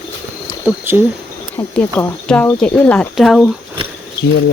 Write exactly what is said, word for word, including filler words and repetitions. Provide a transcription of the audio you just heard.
Tụt chữ hay tia cỏ trâu chạy ư là trâu.